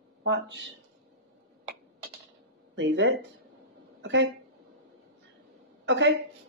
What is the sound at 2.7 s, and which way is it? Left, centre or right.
Speech, right.